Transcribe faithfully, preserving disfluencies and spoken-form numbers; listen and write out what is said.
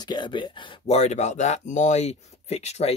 Get a bit worried about that. My fixed rate.